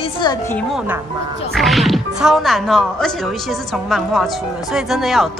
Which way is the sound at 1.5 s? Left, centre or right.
Centre.